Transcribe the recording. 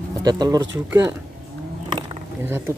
Ada telur juga. Yang satu.